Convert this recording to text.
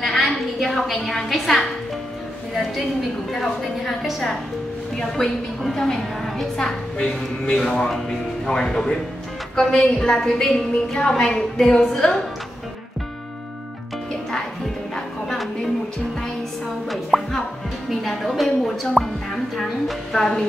Là An, mình theo học ngành nhà hàng khách sạn. Mình là Trinh, mình cũng theo học ngành nhà hàng khách sạn. Mình là Quỳnh, mình cũng theo ngành nhà hàng khách sạn. Mình là Hoàng, mình theo ngành đầu bếp. Còn mình là Thúy Tình, mình theo học ngành điều dưỡng. Hiện tại thì tớ đã có bằng B1 trên tay sau 7 tháng học. Mình đã đỗ B1 trong vòng 8 tháng. Và mình